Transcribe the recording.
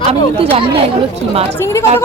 আমি কিন্তু জানি না এগুলো কি মাছ।